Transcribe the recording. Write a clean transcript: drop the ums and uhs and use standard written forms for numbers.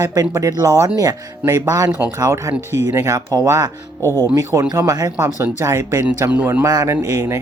เป็นประเด็นร้อนเนี่ยในบ้านของเขาทันทีนะครับ เพราะว่าโอ้โหมีคนเข้ามาให้ความสนใจเป็นจำนวนมากนั่นเองนะ